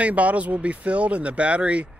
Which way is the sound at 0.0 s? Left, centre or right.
Right.